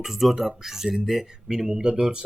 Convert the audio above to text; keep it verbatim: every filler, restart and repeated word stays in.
otuz dört altmış üzerinde minimumda dört.